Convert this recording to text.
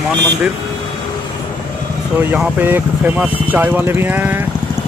हनुमान मंदिर। तो यहाँ पे एक फेमस चाय वाले भी हैं।